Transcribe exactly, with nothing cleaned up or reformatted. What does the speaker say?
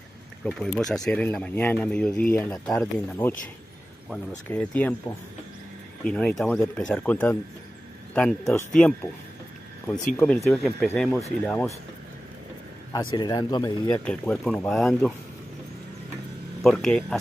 Lo podemos hacer en la mañana, mediodía, en la tarde, en la noche, cuando nos quede tiempo. Y no necesitamos de empezar con tan, tantos tiempo. Con cinco minutos que empecemos y le vamos acelerando a medida que el cuerpo nos va dando, porque